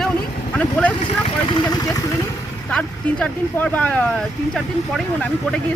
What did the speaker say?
উনি মানে বলে এসেছিলাম, পরের দিনকে আমি কেস তুলিনি। তার 3-4 দিন পর বা 3-4 দিন পরেই মনে হয় আমি কোর্টে গিয়ে।